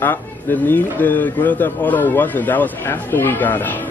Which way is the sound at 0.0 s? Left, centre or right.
Left.